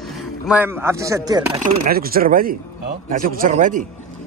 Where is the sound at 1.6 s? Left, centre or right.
Right.